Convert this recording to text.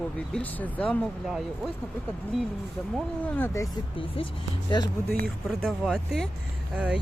Більше замовляю. Ось, наприклад, лілії замовила на 10 тисяч. Теж буду їх продавати.